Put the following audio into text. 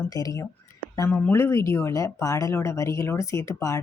தெரியும். நம்ம முழு வீடியோவில் பாடலோட வரிகளோடு சேர்த்து.